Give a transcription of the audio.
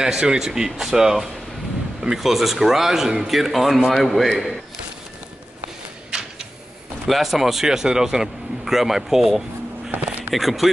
I still need to eat, so let me close this garage and get on my way. Last time I was here, I said that I was going to grab my pole and completely